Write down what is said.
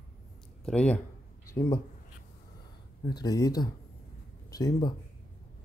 Estrella, Simba. Estrellita, Simba.